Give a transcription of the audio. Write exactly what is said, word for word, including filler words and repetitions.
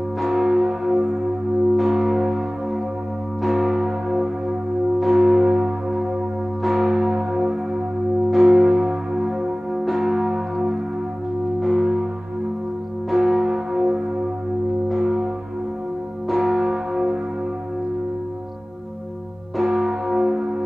(no speech)